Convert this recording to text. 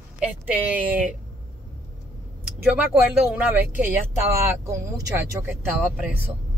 Yo me acuerdo una vez que ella estaba con un muchacho que estaba preso.